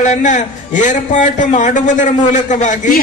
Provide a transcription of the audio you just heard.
ಏರ್ಪಾಟು ಮಾಡುವುದರ ಮೂಲಕವಾಗಿ.